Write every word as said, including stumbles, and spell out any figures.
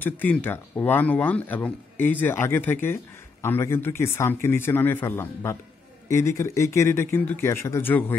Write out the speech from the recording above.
হচ্ছে তিনটা, one one, এবং এই যে আগে থেকে আমরা কিন্তু কি সামকে নিচে নামিয়ে ফেললাম, বাট এইদিকের এই ক্যারিটা কিন্তু কি এর সাথে যোগ হয়ে।